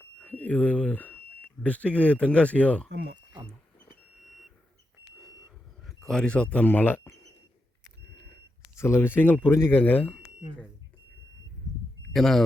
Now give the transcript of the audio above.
இது டிஸ்ட்ரிக்கு தென்காசியோ? ஆமாம். ஆமாம். காரிசாத்தான் மலை. சில விஷயங்கள் புரிஞ்சுக்கங்க. ஏன்னா.